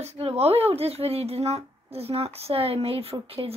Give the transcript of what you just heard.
Well, we hope this video does not say made for kids.